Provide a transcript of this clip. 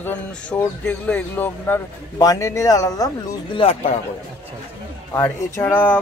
শোট যেগুলো, এগুলো আপনার বান্ডেল নিলে আলাদা দাম, লুজ নিলে 8 টাকা করে। আর এছাড়া।